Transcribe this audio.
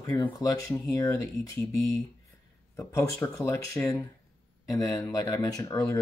Premium collection here, the ETB, the poster collection, and then like I mentioned earlier,